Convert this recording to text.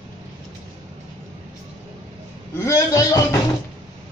Réveillons-nous.